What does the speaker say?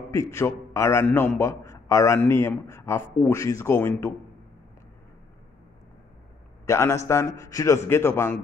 Picture or a number or a name of who she's going to. You understand? She just get up and